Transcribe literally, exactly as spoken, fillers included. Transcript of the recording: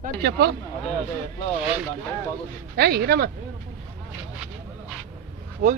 చెప్పు. ಏಯ್ ಇರಮ್ಮ. ಹೋಗಿ.